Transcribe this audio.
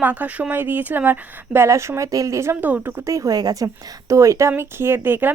মাখার সময় দিয়েছিলাম আর বেলার সময় তেল দিয়েছিলাম, তো ওটুকুতেই হয়ে গেছে। তো এটা আমি খেয়ে দেখলাম।